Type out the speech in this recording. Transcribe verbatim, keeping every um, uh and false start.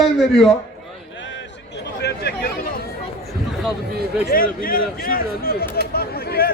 Veriyor. Kaldı bir beş lira, bir lira yakışır mı?